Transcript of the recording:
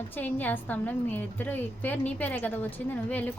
వచ్చి ఏం చేస్తాంలే, మీ ఇద్దరు పేరు నీ పేరే కదా వచ్చింది, నువ్వే వెళ్ళి.